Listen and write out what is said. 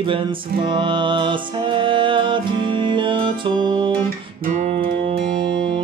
Was Herr dir zum Lohn.